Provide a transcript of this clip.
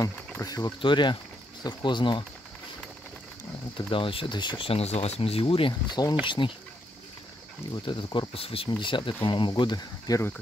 Профилактория совхозного. Тогда это еще все называлось Мзиури, Солнечный. И вот этот корпус 80-е, по-моему, годы, первый.